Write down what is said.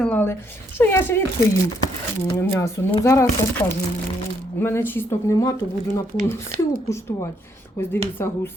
Що я ж рідко їм м'ясо. Ну зараз я скажу, в мене чисток нема, то буду на повну силу куштувати. Ось дивіться, гус.